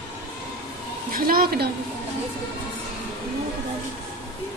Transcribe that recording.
झलक डालू।